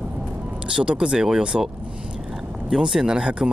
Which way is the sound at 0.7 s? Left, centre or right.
Right.